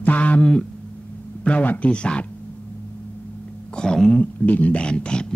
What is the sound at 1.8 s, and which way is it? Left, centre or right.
Speech, left.